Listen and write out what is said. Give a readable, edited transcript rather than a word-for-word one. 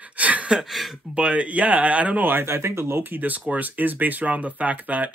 But yeah, I don't know. I think the Loki discourse is based around the fact that